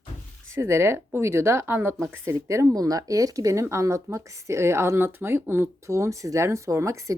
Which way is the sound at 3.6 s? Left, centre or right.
Right.